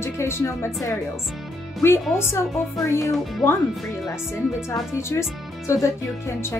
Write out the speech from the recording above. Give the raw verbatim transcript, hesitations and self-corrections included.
Educational materials. We also offer you one free lesson with our teachers so that you can check.